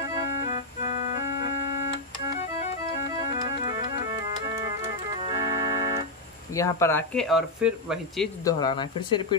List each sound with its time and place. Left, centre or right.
5.3 s organ: centre
6.5 s speech: centre
8.5 s speech: centre